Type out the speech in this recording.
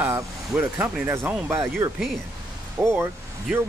With a company that's owned by a European, or you're